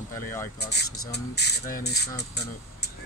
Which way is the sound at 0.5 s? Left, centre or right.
Left.